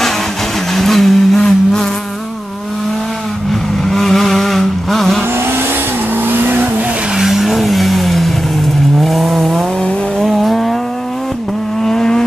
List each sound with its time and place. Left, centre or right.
0.7 s vehicle: centre
1.4 s a sound: centre
3.9 s vehicle: centre
6.2 s vehicle: right
7.2 s vehicle: centre
11.8 s vehicle: centre